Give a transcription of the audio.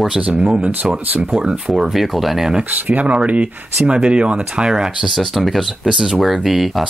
Forces and moments, so it's important for vehicle dynamics. If you haven't already, see my video on the tire axis system, because this is where the